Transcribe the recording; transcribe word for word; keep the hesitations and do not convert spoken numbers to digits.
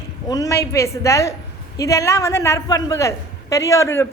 உண்மை பேசுதல், இதெல்லாம் வந்து நற்பண்புகள். பெரியோர்.